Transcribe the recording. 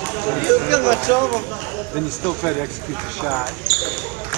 Piłkę meczową. Then you still try to execute the shot.